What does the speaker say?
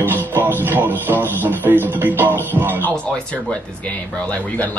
I was always terrible at this game, bro. Like where you gotta